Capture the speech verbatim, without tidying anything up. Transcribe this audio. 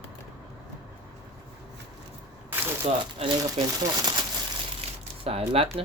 แล้วก็อันนี้ก็เป็นพวก สายรัดนะ